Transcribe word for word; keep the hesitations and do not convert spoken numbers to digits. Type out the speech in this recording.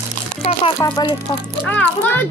খা খা খা পালি খা। অকল।